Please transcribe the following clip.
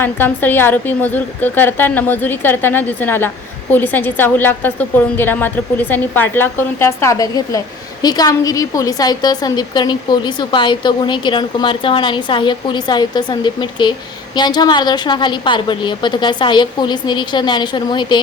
बांधकामस्थळी आरोपी मजुरी करताना दिसून आला. पोलिसांची चाहूल लागताच तो पळून गेला. मात्र पोलिसांनी पाठलाग करून त्यास ताब्यात घेतलंय. ही कामगिरी पोलीस आयुक्त संदीप कर्णिक, पोलीस उपायुक्त गुन्हे किरणकुमार चव्हाण आणि सहाय्यक पोलीस आयुक्त संदीप मिटके यांच्या मार्गदर्शनाखाली पार पडली आहे. पथकात सहाय्यक पोलीस निरीक्षक ज्ञानेश्वर मोहिते.